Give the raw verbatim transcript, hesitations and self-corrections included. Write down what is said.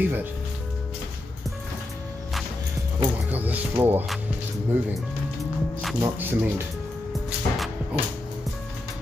It. Oh my god, this floor is moving. It's not cement. Oh.